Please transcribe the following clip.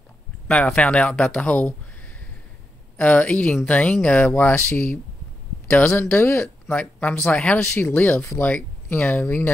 I found out about the whole eating thing, why she doesn't do it. Like, I'm just like, how does she live? Like, you know,